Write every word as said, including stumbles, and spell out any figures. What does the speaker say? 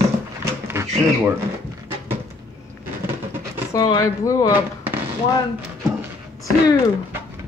It should work. So I blew up one, two,